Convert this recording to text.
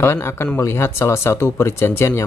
Kalian akan melihat salah satu perjanjian yang